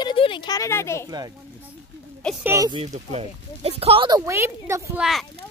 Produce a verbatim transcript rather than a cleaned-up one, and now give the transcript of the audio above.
Gonna do the Canada Day. Flag. It says Wave the flag. It's called the Wave the Flag.